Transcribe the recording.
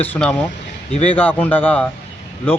చేస్తున్నాము. ఇవే కాకుండా.